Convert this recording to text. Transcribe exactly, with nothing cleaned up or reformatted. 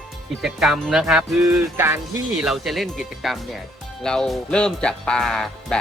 กิจกรรมนะครับ คือการที่เราจะเล่นกิจกรรมเนี่ย เราเริ่มจากปลาแบบ